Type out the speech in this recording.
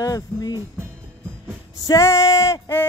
Love me. Say.